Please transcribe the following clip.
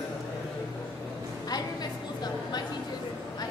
I bring my school stuff. My teachers, I.